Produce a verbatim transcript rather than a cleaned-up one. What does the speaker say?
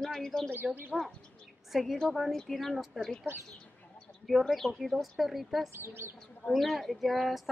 Ahí donde yo vivo, seguido van y tiran los perritos. Yo recogí dos perritas, una ya está.